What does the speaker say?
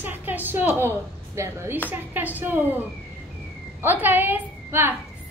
Cayó, de rodillas cayó. Otra vez, va.